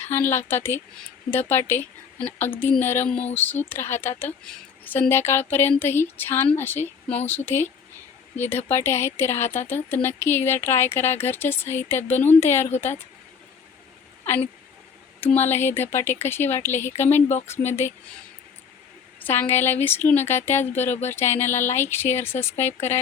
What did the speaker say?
छान लागतात हे धपाटे आणि अगदी नरम मऊसूत राहतात. संध्याकाळपर्यंतही छान असे मऊसूत हे जे धपाटे आहेत ते राहतात. तर नक्की एकदा ट्राय करा, घरच्याच साहित्यात बनवून तयार होतात. आणि तुम्हाला हे धपाटे कसे वाटले हे कमेंट बॉक्समध्ये सांगायला विसरू नका. त्याचबरोबर चॅनलला like, share, subscribe करायला.